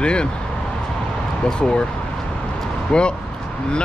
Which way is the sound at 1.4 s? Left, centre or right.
Centre.